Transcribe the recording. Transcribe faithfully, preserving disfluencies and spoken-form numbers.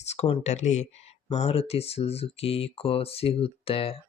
ಡಿಸ್ಕೌಂಟಲ್ಲಿ Maruti Suzuki Eeco ಸಿಗುತ್ತೆ.